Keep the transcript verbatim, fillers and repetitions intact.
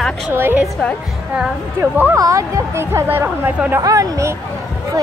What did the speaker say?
Actually, his phone um, to vlog because I don't have my phone on me. So.